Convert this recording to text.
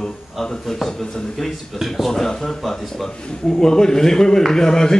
Other Turkish Cypriots and the Greek Cypriots, of course there are third parties, but... Well, wait a minute, wait a minute. I think.